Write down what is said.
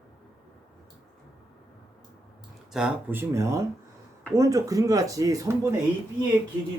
자, 보시면 오른쪽 그림과 같이 선분 AB의 길이.